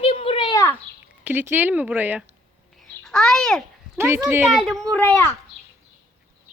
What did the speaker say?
Buraya? Kilitleyelim mi buraya? Hayır. Nasıl Kilitleyelim. geldin buraya?